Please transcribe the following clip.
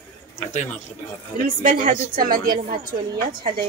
عطينا. بالنسبة لهادو الثمن ديالهم هاد التونيات شحال داير؟